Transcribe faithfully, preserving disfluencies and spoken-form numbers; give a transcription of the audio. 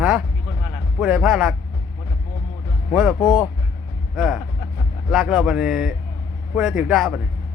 ฮะ มีคนพาหลัก ผู้ใดพาลัก หัวตะโพมูด้วย หัวตะโพ เออ ลักแล้วบัดนี้ ผู้ใดถึกด่าบัดนี้